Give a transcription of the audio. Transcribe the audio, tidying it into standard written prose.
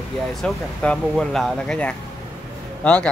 Về số càng tôm UL nè cả nhà. Đó, càng.